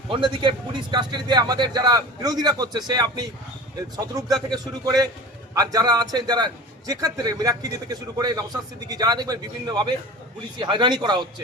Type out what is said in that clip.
অন্যদিকে পুলিশ কাস্টাডিতে আমাদের যারা বিরোধীরা করছে, সে আপনি শতরূপদা থেকে শুরু করে আর যারা আছেন, যারা যেখান থেকে মীনাক্ষী থেকে শুরু করে নওশাদ সিদ্দিকী, যারা দেখবেন বিভিন্নভাবে পুলিশি হয়রানি করা হচ্ছে।